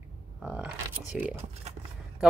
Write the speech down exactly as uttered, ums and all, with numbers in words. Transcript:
啊，超型。咁。